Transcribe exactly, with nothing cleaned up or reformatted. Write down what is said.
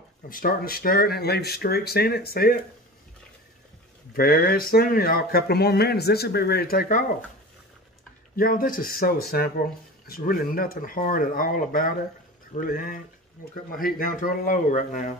I'm starting to stir it and it leaves streaks in it. See it? Very soon, y'all, a couple of more minutes, this will be ready to take off. Y'all, this is so simple. There's really nothing hard at all about it. It really ain't. I'm gonna cut my heat down to a low right now.